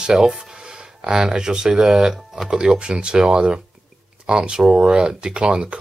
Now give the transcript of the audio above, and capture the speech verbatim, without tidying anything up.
Self, and as you'll see there, I've got the option to either answer or uh, decline the call.